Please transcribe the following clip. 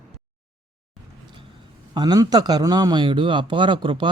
అనంత కరుణామయుడు, అపార కృపా.